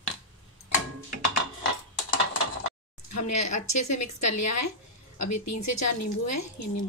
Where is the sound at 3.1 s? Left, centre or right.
Left.